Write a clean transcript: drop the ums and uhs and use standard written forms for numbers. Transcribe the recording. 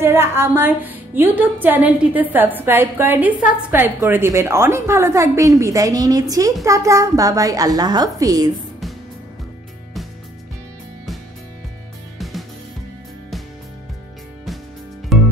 যারা আমার ইউটিউব চ্যানেলটিতে সাবস্ক্রাইব করেনি সাবস্ক্রাইব করে দিবেন। অনেক ভালো থাকবেন, বিদায় নিয়ে নিচ্ছি। টাটা, বাবাই, আল্লাহ হাফিজ।